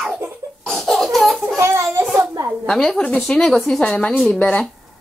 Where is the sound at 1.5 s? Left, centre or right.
Right.